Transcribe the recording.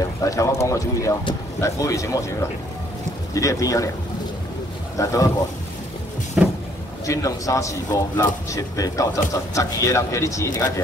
来听我讲话注意听，来鲍鱼先莫先来，伫你的边仔尔，来倒仔过来。1、2、3、4、5、6、7、8、9、10、10、12个人摕你钱一定爱摕。